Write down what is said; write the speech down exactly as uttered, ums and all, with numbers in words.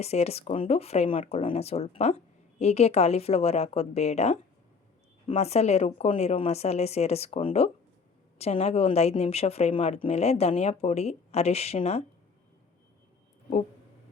ಸೇರಿಸ್ಕೊಂಡು ಫ್ರೈ ಮಾಡ್ಕೊಳ್ಳೋಣ ಸ್ವಲ್ಪ. ಹೀಗೆ ಕಾಲಿಫ್ಲವರ್ ಹಾಕೋದು ಬೇಡ. ಮಸಾಲೆ ರುಬ್ಕೊಂಡಿರೋ ಮಸಾಲೆ ಸೇರಿಸ್ಕೊಂಡು ಚೆನ್ನಾಗಿ ಒಂದು ಐದು ನಿಮಿಷ ಫ್ರೈ ಮಾಡಿದ್ಮೇಲೆ ಧನಿಯಾ ಪುಡಿ, ಅರಿಶಿಣ, ಉಪ್ಪು.